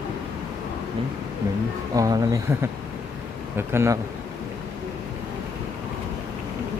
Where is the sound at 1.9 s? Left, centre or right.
Centre.